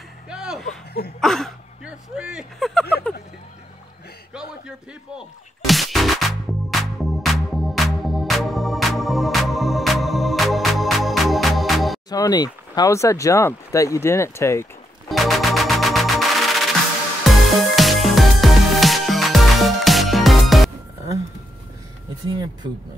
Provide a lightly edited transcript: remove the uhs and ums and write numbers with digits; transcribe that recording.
Go! You're free! Go with your people. Tony, how was that jump that you didn't take? I think I pooped my.